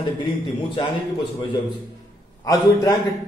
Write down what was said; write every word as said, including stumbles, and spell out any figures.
Bring tea. ମୁଁ ଚା ନେଇକି ପଛେ ବହିଯାଉଛି। As we drank.